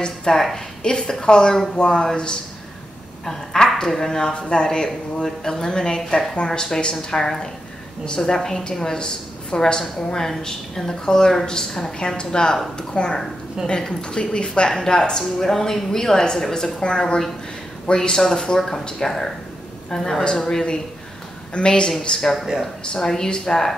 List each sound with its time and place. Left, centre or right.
0.0 s a woman's voice: left
16.8 s a woman's voice: left
17.9 s a woman's voice: centre
20.2 s a woman's voice: left
21.5 s a woman's voice: left
22.2 s speech: centre
22.9 s a woman's voice: centre